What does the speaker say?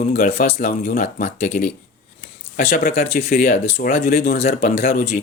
गळफास लावून घेऊन आत्महत्या केली. अशा प्रकारची फिर्याद 16 जुलै 2015 रोजी.